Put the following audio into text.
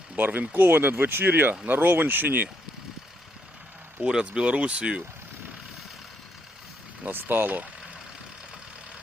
Барвінкове надвечір'я на Ровенщині. Поряд з Білорусією настало.